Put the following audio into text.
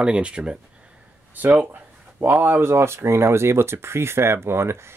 Instrument. So while I was off screen, I was able to prefab one.